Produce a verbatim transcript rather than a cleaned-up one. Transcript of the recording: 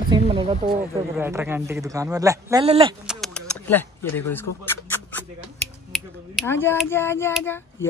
Scene बनेगा तो बैठ रखे आंटी की दुकान में। ले ले ले ले ले, ये देखो इसको, आजा आजा आजा आजा। ये।